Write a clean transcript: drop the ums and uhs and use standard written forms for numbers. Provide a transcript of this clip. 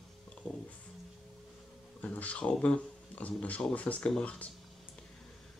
Auf einer Schraube, also mit einer Schraube festgemacht.